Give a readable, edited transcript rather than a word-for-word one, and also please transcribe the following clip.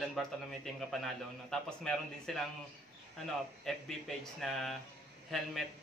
Bartolome Team Kapanalo, no? Tapos meron din silang FB page na Helmet.